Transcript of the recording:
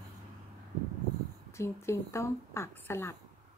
จริงๆต้องปักสลับ